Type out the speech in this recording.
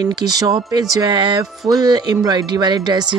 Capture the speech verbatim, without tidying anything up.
इनकी शॉप पे जो है फुल एम्ब्रॉयडरी वाले ड्रेसेस।